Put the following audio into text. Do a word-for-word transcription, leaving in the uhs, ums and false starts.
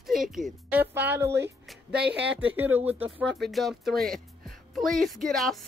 Ticket. And finally, they had to hit her with the frumpy dump threat. Please get out.